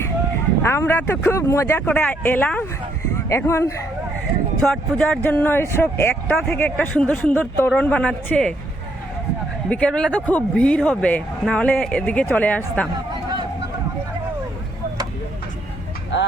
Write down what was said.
আমরা তো খুব মজা করে এলাম। এখন ছট পূজার জন্য এসব একটা থেকে একটা সুন্দর সুন্দর তোরণ বানাচ্ছে। বিকেলবেলা তো খুব ভিড় হবে, না হলে এদিকে চলে আসতাম।